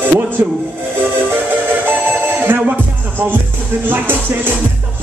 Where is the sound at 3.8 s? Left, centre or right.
Right.